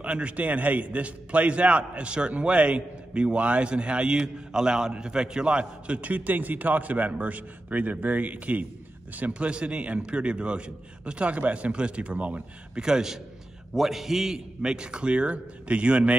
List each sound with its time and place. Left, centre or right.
0.0 s a man's voice: right
5.9 s a man's voice: right
9.3 s a man's voice: right
12.7 s a man's voice: centre